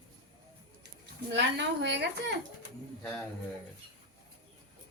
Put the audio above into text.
রান্নাও হয়ে গেছে? হ্যাঁ, হয়ে গেছে।